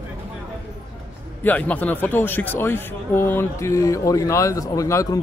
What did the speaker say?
Ja, ich mache dann ein Foto, schick's euch und das Originalgrundbuch.